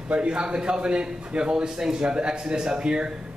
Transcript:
But you have the covenant, you have all these things, you have the Exodus up here.